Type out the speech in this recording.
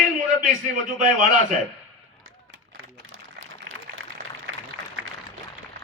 મુરબ્બી શ્રી વજુભાઈ વાળા સાહેબ.